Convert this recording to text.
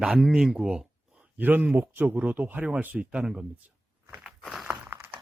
난민구호 이런 목적으로도 활용할 수 있다는 겁니다.